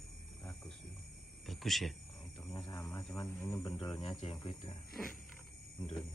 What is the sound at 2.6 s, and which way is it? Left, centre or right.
Speech, centre.